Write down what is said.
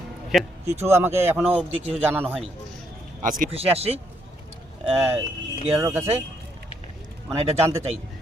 কিছু আমাকে এখনও অবধি কিছু জানানো হয়নি। আজকে অফিসে আসছি বিআরওর কাছে, মানে এটা জানতে চাই।